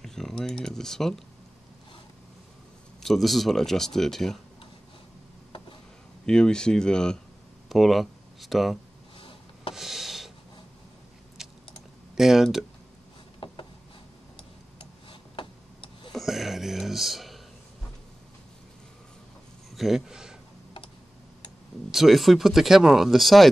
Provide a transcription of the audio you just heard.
Go away here, this one. So this is what I just did here. Here we see the polar star. And there it is. Okay. So if we put the camera on the side,